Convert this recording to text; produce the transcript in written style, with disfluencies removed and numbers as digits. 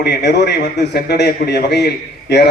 நெரூரை வந்து சென்றடையக்கூடிய வகையில்.